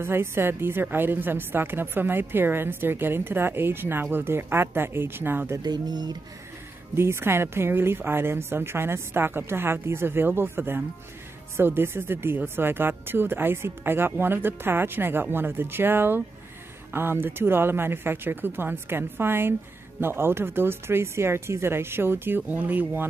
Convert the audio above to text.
As I said, these are items I'm stocking up for my parents. They're getting to that age now. Well, they're at that age now that they need these kind of pain relief items. So I'm trying to stock up to have these available for them. So this is the deal. So I got two of the icy, I got one of the patch and I got one of the gel. The $2 manufacturer coupons can find. Now, out of those three CRTs that I showed you, only one.